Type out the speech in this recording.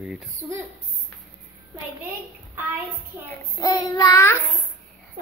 Swoops. My big eyes can see.